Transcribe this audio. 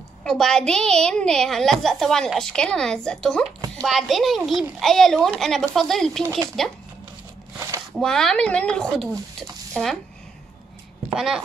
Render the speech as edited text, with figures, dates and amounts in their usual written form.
وبعدين هنلزق طبعا الاشكال، أنا لزقتهم. وبعدين هنجيب اي لون، أنا بفضل ال pinkish ده، وهعمل منه الخدود. تمام. فأنا.